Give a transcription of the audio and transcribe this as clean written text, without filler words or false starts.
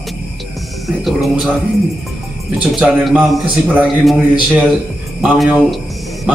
Naitulong mo sa akin YouTube channel, ma'am, kasi palagi mong i-share, ma'am, yung